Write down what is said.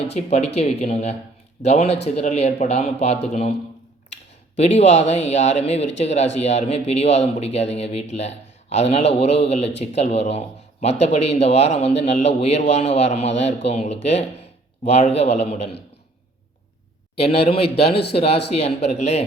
வச்சு படிக்க வைக்கணுங்க. கவனச்சிதறல் ஏற்படாமல் பார்த்துக்கணும். பிடிவாதம் யாருமே விருச்சிக ராசி யாருமே பிடிவாதம் பிடிக்காதீங்க வீட்டில். அதனால் உறவுகளில் சிக்கல் வரும். மற்றபடி இந்த வாரம் வந்து நல்ல உயர்வான வாரமாக தான் இருக்கும் உங்களுக்கு. வாழ்க வளமுடன். என் அருமை தனுசு ராசி அன்பர்களே.